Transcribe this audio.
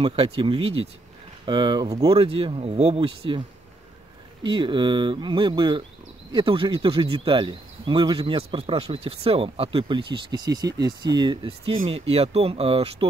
Мы хотим видеть в городе, в области. И мы бы... Это уже детали. Вы же меня спрашиваете в целом о той политической системе и о том, что